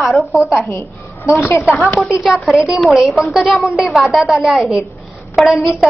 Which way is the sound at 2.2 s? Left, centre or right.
Centre.